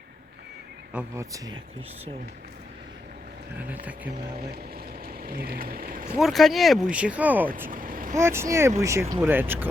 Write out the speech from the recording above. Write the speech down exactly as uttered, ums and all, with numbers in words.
Owoce jakieś są, ale takie małe. Nie wiem. Chmurka, nie bój się, chodź. Chodź, nie bój się, chmureczko.